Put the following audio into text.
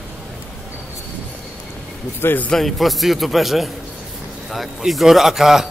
No tutaj jest z nami polscy youtuberzy. Tak, Igor aka.